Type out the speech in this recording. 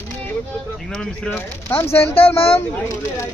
Jigna Mishra. Ma'am centre ma'am.